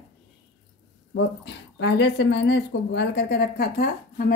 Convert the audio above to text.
वो पहले से मैंने इसको बॉयल करके रखा था। हमें।